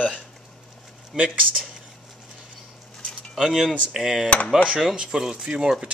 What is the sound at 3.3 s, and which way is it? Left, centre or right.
Speech, centre.